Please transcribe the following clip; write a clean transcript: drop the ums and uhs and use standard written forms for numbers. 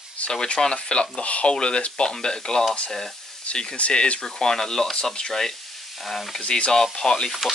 So we're trying to fill up the whole of this bottom bit of glass here. So you can see it is requiring a lot of substrate, because these are partly